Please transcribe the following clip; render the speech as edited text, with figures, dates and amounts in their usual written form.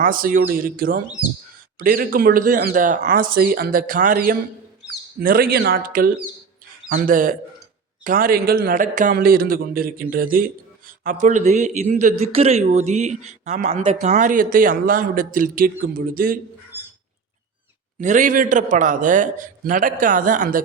ஆசையோடு இருக்கிறோம். இப்படி இருக்கும் பொழுது அந்த ஆசை, அந்த காரியம் நிறைய நாட்கள் அந்த காரியங்கள் நடக்காமலே இருந்து கொண்டிருக்கின்றது. அப்பொழுது இந்த திக்ரை ஓதி நாம் அந்த காரியத்தை அல்லாஹ்விடத்தில் கேட்கும் பொழுது நிறைவேற்றப்படாத, நடக்காத அந்த